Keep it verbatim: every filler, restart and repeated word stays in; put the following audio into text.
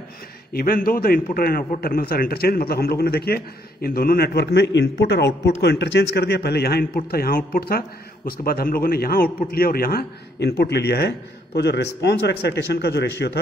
Even though the input and output terminals are interchange, मतलब हम लोगों ने देखिए इन दोनों नेटवर्क में इनपुट और आउटपुट को इंटरचेंज कर दिया। पहले यहाँ इनपुट था, यहाँ आउटपुट था, उसके बाद हम लोगों ने यहाँ आउटपुट लिया और यहाँ इनपुट ले लिया है। तो जो रिस्पॉन्स और एक्साइटेशन का जो रेशियो था।